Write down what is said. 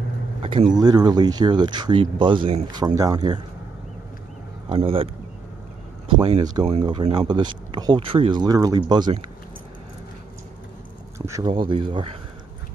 I can literally hear the tree buzzing from down here. I know that plane is going over now, but this whole tree is literally buzzing. I'm sure all these are.